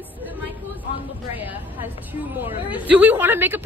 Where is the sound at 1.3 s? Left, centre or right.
Centre.